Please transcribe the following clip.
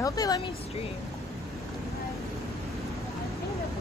I hope they let me stream.